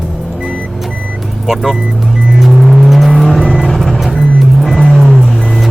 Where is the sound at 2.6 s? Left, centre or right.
Centre.